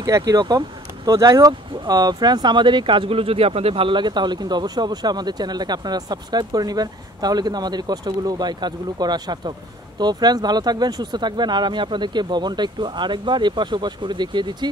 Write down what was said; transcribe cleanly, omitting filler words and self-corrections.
একই রকম। তো যাই হোক ফ্রেন্ডস, আমাদের এই কাজগুলো যদি আপনাদের ভালো লাগে তাহলে কিন্তু অবশ্যই অবশ্যই আমাদের চ্যানেলটাকে আপনারা সাবস্ক্রাইব করে নেবেন, তাহলে কিন্তু আমাদের এই কষ্টগুলো বা এই কাজগুলো করা সার্থক। তো ফ্রেন্ডস, ভালো থাকবেন, সুস্থ থাকবেন। আর আমি আপনাদেরকে ভবনটা একটু আরেকবার এপাশ ওপাশ করে দেখিয়ে দিচ্ছি।